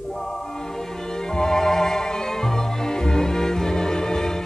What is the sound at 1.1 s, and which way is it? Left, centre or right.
Music, left.